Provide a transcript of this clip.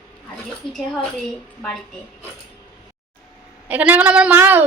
আজকে পিঠে হবে বাড়িতে। এখানে এখন আমার মা।